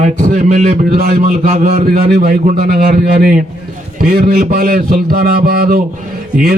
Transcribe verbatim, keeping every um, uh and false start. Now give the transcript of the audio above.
Ex MLA బిరుదురాజమల్లి కాక గారిది కానీ, వైకుంఠన్న గారిది కానీ పేరు నిలపాలి. సుల్తానాబాదు. ఏ.